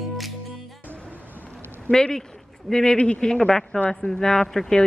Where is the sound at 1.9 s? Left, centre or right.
Centre.